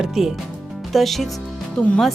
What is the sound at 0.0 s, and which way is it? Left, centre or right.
Speech, centre.